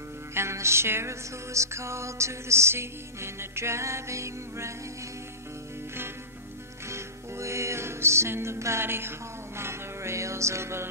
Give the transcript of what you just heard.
And the sheriff who was called to the scene in a driving rain will send the body home on the rails of a